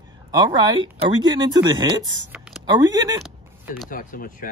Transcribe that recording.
All right. Are we getting into the hits? Are we getting it? Because we talk so much trash.